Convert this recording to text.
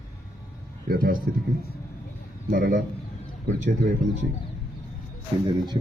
యథాస్థితికి మరలా కుడి చేతి వైపు నుంచి కింది నుంచి.